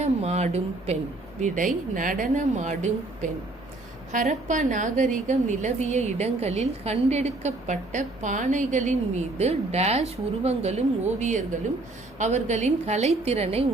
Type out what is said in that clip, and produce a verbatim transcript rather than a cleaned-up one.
மாடும் பெண். விடை நடனமாடும் பெண். ஹரப்பா நாகரிகம் நிலவிய இடங்களில் கண்டெடுக்கப்பட்ட பானைகளின் மீது டேஷ் உருவங்களும் ஓவியர்களும் அவர்களின் கலைத்திறனை.